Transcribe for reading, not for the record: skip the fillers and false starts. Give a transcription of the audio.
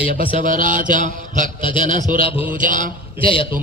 Basavaraj ಭಕ್ತಜನ ಸುರಭೂಜ ಜಯತು.